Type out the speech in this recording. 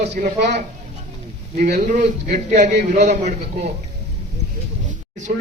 ಸೀನಪ್ಪ, ನೀವೆಲ್ಲರೂ ಗಟ್ಟಿಯಾಗಿ ವಿರೋಧ ಮಾಡಬೇಕು. ಸುಳ್ಳು.